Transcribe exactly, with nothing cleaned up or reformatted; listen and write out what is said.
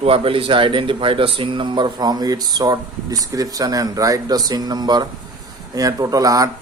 આપેલી છે. Identify the scene number from its short description and write the scene number. અહીંયા total આઠ.